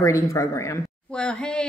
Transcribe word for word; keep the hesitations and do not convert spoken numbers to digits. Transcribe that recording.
Breeding program. Well, hey.